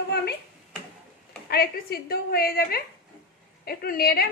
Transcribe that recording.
আমি, আর একটু সিদ্ধও হয়ে যাবে। একটু নেড়ে।